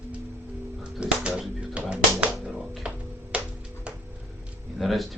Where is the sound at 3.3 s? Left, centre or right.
Right.